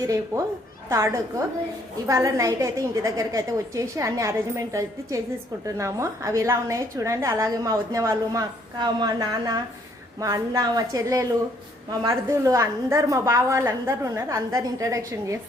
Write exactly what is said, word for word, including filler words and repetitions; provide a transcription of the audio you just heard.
రేపు థర్డ్కు. ఇవాళ నైట్ అయితే ఇంటి దగ్గరికి అయితే వచ్చేసి అన్ని అరేంజ్మెంట్ అయితే చేసేసుకుంటున్నాము. అవి ఎలా ఉన్నాయో చూడండి. అలాగే మా వదిన వాళ్ళు, మా అక్క, మా నాన్న, మా అన్న, మా చెల్లెలు, మా మరుదులు అందరు, మా బావ వాళ్ళు అందరూ ఉన్నారు. అందరు ఇంట్రడక్షన్ చేస్తారు.